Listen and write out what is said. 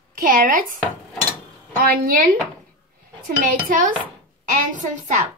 Carrots, onion, tomatoes, and some salt.